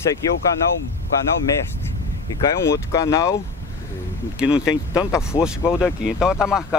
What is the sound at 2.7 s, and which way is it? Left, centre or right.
Speech, centre.